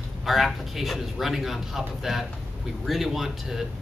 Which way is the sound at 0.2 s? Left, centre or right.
Centre.